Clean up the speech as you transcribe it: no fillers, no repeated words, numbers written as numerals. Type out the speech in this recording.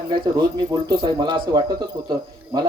सांगायचं, रोज मी बोलतोच आहे, मला असं वाटतच होतं, मला.